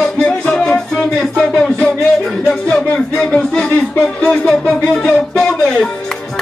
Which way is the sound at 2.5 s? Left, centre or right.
Centre.